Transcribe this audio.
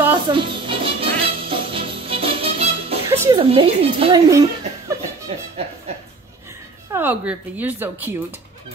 Awesome. Gosh, she has amazing timing. Oh, Griffey, you're so cute.